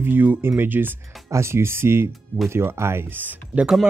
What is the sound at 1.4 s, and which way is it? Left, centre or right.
Speech, right.